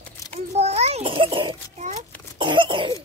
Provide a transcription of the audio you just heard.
Bố ơi.